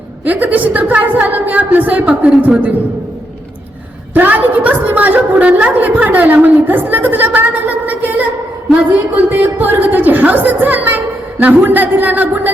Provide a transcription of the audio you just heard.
एक दिवशी तर काय झालं, मी आपलं स्वयंपाक करीत होते, तर आली की बसली माझ्या पुढं, लागली भांडायला. म्हणजे कसलं का तुझ्या बाणानं लग्न केलं? माझं एकुलते एक पोरग, त्याची हौसच झाली नाही ना, हुंडा दिला ना गुंडा.